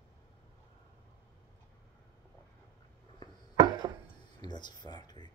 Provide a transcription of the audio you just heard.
And that's a factory.